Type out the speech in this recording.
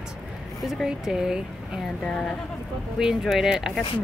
It was a great day, and we enjoyed it. I got some